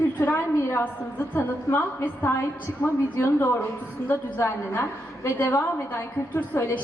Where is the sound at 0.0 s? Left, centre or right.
Left.